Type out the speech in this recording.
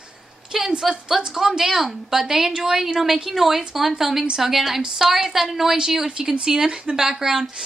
Kittens, let's calm down. But they enjoy, you know, making noise while I'm filming. So again, I'm sorry if that annoys you, if you can see them in the background.